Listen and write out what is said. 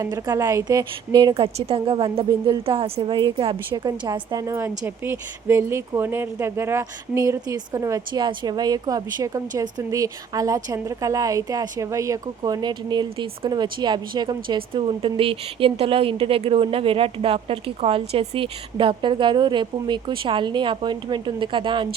చంద్రకళ అయితే నేను ఖచ్చితంగా 100 బిందెలతో ఆ శివయ్యకి అభిషేకం చేస్తాను అని చెప్పి వెళ్ళి కోనేరు దగ్గర నీరు తీసుకుని వచ్చి ఆ శివయ్యకు అభిషేకం చేస్తుంది. అలా చంద్రకళ అయితే ఆ శివయ్యకు కోనేటి నీళ్ళు తీసుకుని వచ్చి అభిషేకం చేస్తూ ఉంటుంది. ఇంతలో ఇంటి దగ్గర ఉన్న విరాట్ డాక్టర్కి కాల్ చేసి, డాక్టర్ గారు రేపు మీకు శాలిని అపాయింట్మెంట్ ఉంది కదా అని.